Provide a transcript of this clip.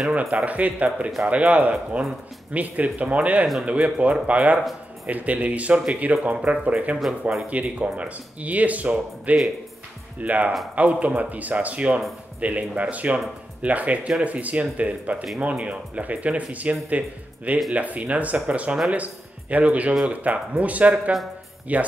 Una tarjeta precargada con mis criptomonedas en donde voy a poder pagar el televisor que quiero comprar, por ejemplo, en cualquier e-commerce. Y eso de la automatización de la inversión, la gestión eficiente del patrimonio, la gestión eficiente de las finanzas personales, es algo que yo veo que está muy cerca y